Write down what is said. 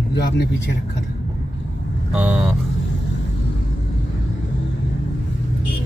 जो आपने पीछे रखा था। हाँ।